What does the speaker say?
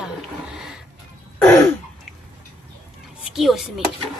Excuse me.